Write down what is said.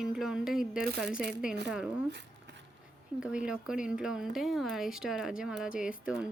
ఇంట్లో ఉంటే ఇద్దరు కలిసి అయితే తింటారు. ఇంకా వీళ్ళు ఒక్కడు ఇంట్లో ఉంటే వాళ్ళ ఇష్టారాజ్యం అలా చేస్తూ.